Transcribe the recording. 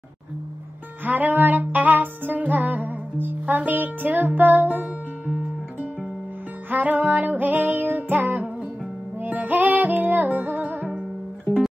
I don't wanna ask too much or be too bold. I don't wanna weigh you down with a heavy load.